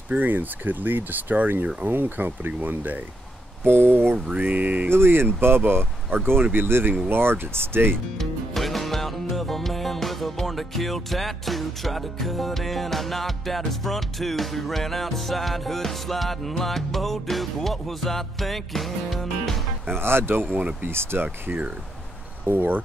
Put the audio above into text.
Experience could lead to starting your own company one day. Boring. Billy and Bubba are going to be living large at state. When a mountain of a man with a born to kill tattoo tried to cut in, I knocked out his front tooth. He ran outside, hood sliding like Bo Duke. What was I thinking? And I don't want to be stuck here. Or